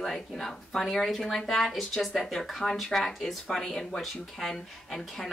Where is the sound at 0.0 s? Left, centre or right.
Centre.